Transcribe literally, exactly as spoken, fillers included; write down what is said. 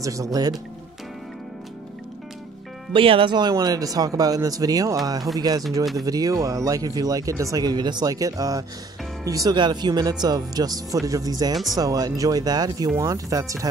There's a lid. But yeah, that's all I wanted to talk about in this video. Uh, I hope you guys enjoyed the video. Uh, like it if you like it, dislike it if you dislike it. Uh, you still got a few minutes of just footage of these ants, so uh, enjoy that if you want, if that's your type.